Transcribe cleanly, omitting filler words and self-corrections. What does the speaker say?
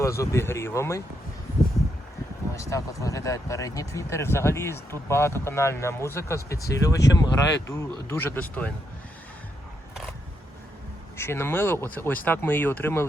З обігрівами. Ось так от виглядають передні твітери. Взагалі тут багатоканальна музика з підсилювачем, грає дуже достойно. Ще не мило, ось так ми її отримали.